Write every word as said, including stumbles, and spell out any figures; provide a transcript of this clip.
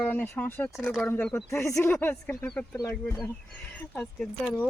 অনেক সমস্যা হচ্ছিলো, গরম জল করতে হয়েছিল, আজকে আর করতে লাগবে না। আজকে যা রোদ।